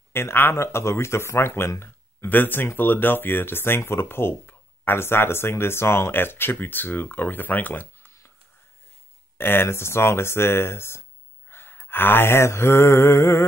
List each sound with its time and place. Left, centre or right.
0.1 s speech: left
9.4 s speech: left
11.5 s mantra: left